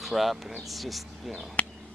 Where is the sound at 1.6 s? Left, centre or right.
Left.